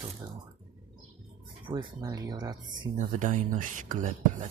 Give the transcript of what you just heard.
Tu był wpływ melioracji na wydajność gleb.